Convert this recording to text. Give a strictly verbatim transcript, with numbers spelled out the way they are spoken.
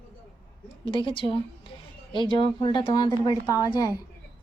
দেখেছো এই জবা ফুলটা তোমাদের বাড়ি পাওয়া যায়?